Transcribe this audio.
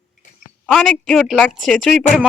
অনেক কিউট লাগছে, চুড়ি পরে।